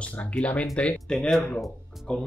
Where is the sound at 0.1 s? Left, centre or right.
Left.